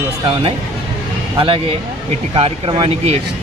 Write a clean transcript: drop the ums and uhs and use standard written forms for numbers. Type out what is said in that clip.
వస్తూ ఉన్నాయి. అలాగే ఇట్టి కార్యక్రమానికి